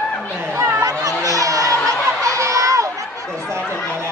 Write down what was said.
แหม เดอะสตาร์7มาแล้ว